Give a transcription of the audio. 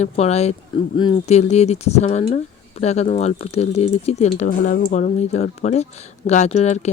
কড়াইয়ে তেল দিয়ে দিচ্ছি সামান্য, পুরো একদম অল্প তেল দিয়ে দিচ্ছি। তেলটা ভালোভাবে গরম হয়ে যাওয়ার পরে গাজর আর